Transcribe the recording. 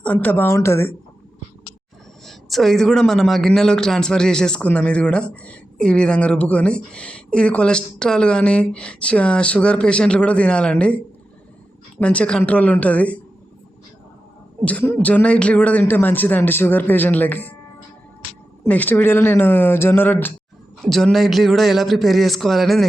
అంత బాగుంటుంది. సో ఇది కూడా మనం ఆ గిన్నెలోకి ట్రాన్స్ఫర్ చేసేసుకుందాం. ఇది కూడా ఈ విధంగా రుబ్బుకొని, ఇది కొలెస్ట్రాల్ కానీ షుగర్ పేషెంట్లు కూడా తినాలండి, మంచిగా కంట్రోల్ ఉంటుంది. జొన్న ఇడ్లీ కూడా తింటే మంచిదండి షుగర్ పేషెంట్లకి. నెక్స్ట్ వీడియోలో నేను జొన్న ఇడ్లీ కూడా ఎలా ప్రిపేర్ చేసుకోవాలనేది.